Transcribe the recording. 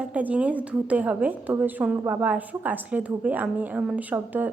একটা জিনিস ধুতে হবে, তবে সোনুর বাবা আসুক, আসলে ধুবে। আমি মানে সব তো।